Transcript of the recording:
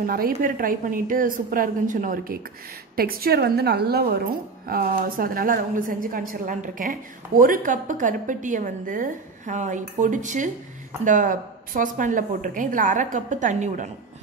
நிறைய பேர் ட்ரை பண்ணிவிட்டு சூப்பராக இருக்குன்னு சொன்ன ஒரு கேக். டெக்ஸ்சர் வந்து நல்லா வரும். ஸோ அதனால் அதை உங்களுக்கு செஞ்சு காமிச்சிடலான் இருக்கேன். ஒரு கப்பு கருப்பட்டியை வந்து பொடிச்சு இந்த சாஸ்பேனில் போட்டிருக்கேன். இதில் அரை கப்பு தண்ணி விடணும்.